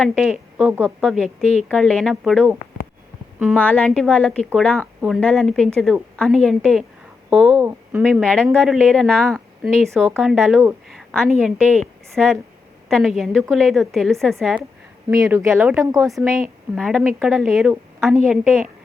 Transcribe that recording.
అంటే ఓ గొప్ప వ్యక్తి ఇక్కడ లేనప్పుడు మాలాంటి వాళ్ళకి కూడా ఉండాలనిపించదు అని అంటే, ఓ మీ మేడం గారు లేరనా నీ శోకాండాలు అని అంటే, సార్ తను ఎందుకు లేదో తెలుసా సార్, మీరు గెలవటం కోసమే మేడం ఇక్కడ లేరు అని అంటే.